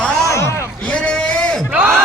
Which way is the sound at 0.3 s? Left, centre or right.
Left.